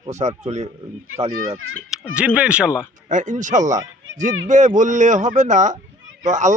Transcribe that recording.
প্রচার চালিয়ে যাচ্ছে। জিতবে ইনশাল্লাহ। ইনশাল্লাহ জিতবে বললে হবে না, তো।